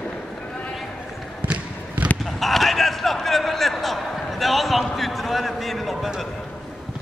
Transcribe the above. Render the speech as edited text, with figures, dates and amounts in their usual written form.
Nei, der slapp jeg det for lett, da! Det var langt ute nå, den fine lobben, vet du.